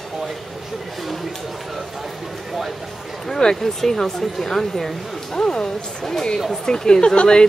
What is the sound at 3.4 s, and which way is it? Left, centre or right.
Speech, left.